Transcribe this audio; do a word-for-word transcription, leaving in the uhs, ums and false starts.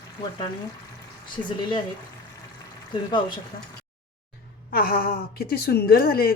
वाटाणे शिजलेले आहेत, तुम्ही पाहू शकता. आहा हा, किती सुंदर झाले.